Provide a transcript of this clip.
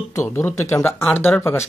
দূরত্বকে আমরা আর দ্বারা প্রকাশ।